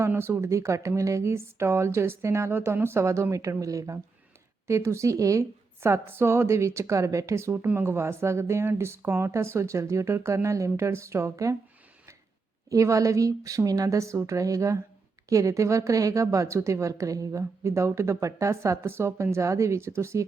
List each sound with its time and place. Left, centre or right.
0.0 s a woman's voice: right
7.5 s a woman's voice: right
12.7 s a woman's voice: right